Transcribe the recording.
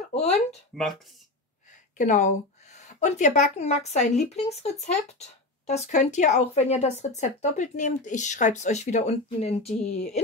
Und Max. Genau. Und wir backen Max sein Lieblingsrezept. Das könnt ihr auch, wenn ihr das Rezept doppelt nehmt. Ich schreibe es euch wieder unten in die